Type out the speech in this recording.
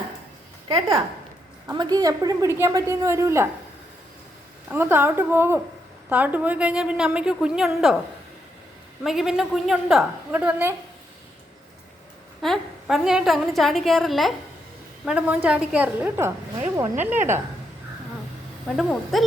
കേട്ടാ? അമ്മയ്ക്ക് എപ്പോഴും പിടിക്കാൻ പറ്റിയെന്ന് വരൂല, അങ്ങ് താഴോട്ട് പോകും. താഴോട്ട് പോയി കഴിഞ്ഞാൽ പിന്നെ അമ്മയ്ക്ക് കുഞ്ഞുണ്ടോ? അമ്മയ്ക്ക് പിന്നെ കുഞ്ഞുണ്ടോ? ഇങ്ങോട്ട് വന്നേ. പറഞ്ഞു കേട്ടോ, അങ്ങനെ ചാടി കയറല്ലേ മേഡം, മോൻ ചാടി കയറല്ലേ കേട്ടോ. അമ്മ പൊന്നല്ലേടാ, മേഡം മുത്തല്ലേ.